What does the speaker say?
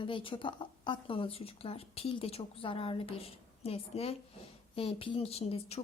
Ve çöpe atmamalı çocuklar. Pil de çok zararlı bir nesne. Pilin içinde çok